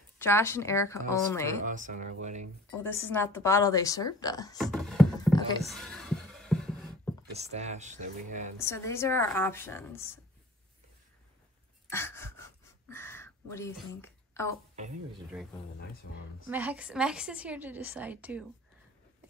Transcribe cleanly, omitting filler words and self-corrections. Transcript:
Josh and Erica That was only. For us on our wedding. Well, this is not the bottle they served us. Okay. The stash that we had. So these are our options. What do you think? Oh. I think we should drink one of the nicer ones. Max is here to decide too.